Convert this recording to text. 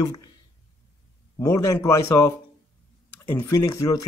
More than twice of Infinix 03.